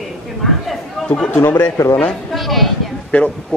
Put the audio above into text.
¿Tu nombre es, perdona? Mireya. Pero,